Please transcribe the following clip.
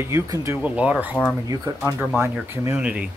You can do a lot of harm and you could undermine your community.